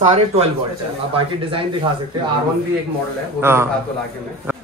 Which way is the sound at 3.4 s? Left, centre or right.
Centre.